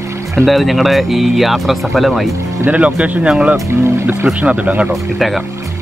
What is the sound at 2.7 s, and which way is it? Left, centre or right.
Speech, right.